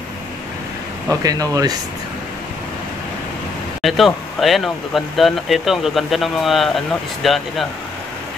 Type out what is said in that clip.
Okay, no worries. Ito, ayan oh, ang gaganda, ito ang gaganda ng mga ano isda nila.